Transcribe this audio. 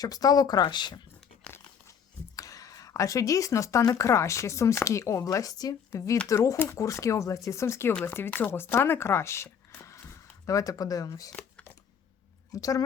Щоб стало краще. А чи дійсно стане краще Сумській області від руху в Курській області? Сумській області від цього стане краще? Давайте подивимось. Це.